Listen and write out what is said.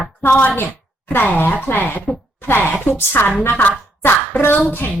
คลอดเนี่ยแผลทุกชั้นนะคะ จะเริ่มแข็ง